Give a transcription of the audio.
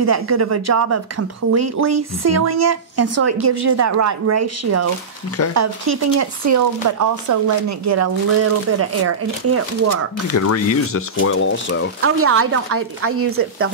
That good of a job of completely sealing it, and so it gives you that right ratio of keeping it sealed, but also letting it get a little bit of air, and it works. You could reuse this foil also. Oh yeah, I use it the